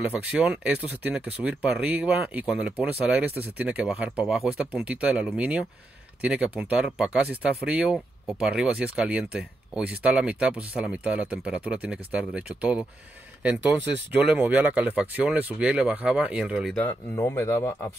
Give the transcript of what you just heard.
Calefacción, esto se tiene que subir para arriba y cuando le pones al aire este se tiene que bajar para abajo. Esta puntita del aluminio tiene que apuntar para acá si está frío o para arriba si es caliente. O si está a la mitad, pues está a la mitad de la temperatura, tiene que estar derecho todo. Entonces yo le movía la calefacción, le subía y le bajaba y en realidad no me daba